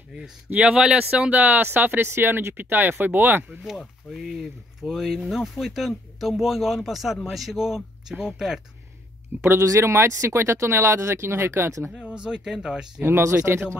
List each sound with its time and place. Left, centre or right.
0.5 s speech: centre
1.4 s speech: right
4.2 s speech: centre
9.3 s speech: right
9.8 s speech: right
11.9 s speech: centre
13.4 s speech: right